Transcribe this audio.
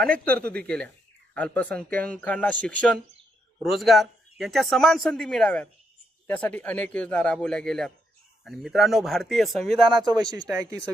अनेक तरतुदी केल्या. अल्पसंख्याकांना शिक्षण, रोजगार यांच्या समान संधी मिळाव्यात त्यासाठी अनेक योजना राबवल्या गेल्यात. आणि मित्रांनो, भारतीय संविधानाचं वैशिष्ट्य आहे की